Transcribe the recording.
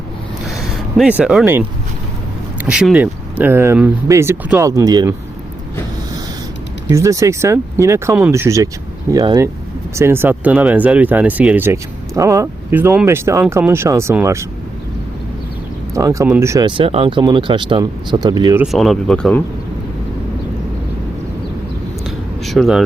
Neyse, örneğin şimdi basic kutu aldın diyelim. %80 yine common düşecek. Yani senin sattığına benzer bir tanesi gelecek. Ama %15'te uncommon şansın var. Uncommon düşerse uncommon'ı kaçtan satabiliyoruz, ona bir bakalım. Şuradan.